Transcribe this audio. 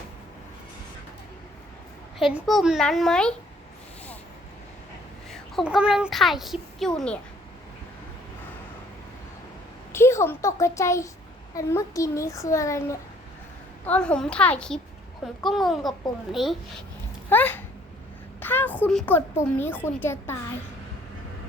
เห็นปุ่มนั้นไหม ผมกำลังถ่ายคลิปอยู่เนี่ย ที่ผมตกใจอันเมื่อกี้นี้คืออะไรเนี่ย ตอนผมถ่ายคลิป ผมก็งงกับปุ่มนี้ ฮะ ถ้าคุณกดปุ่มนี้คุณจะตาย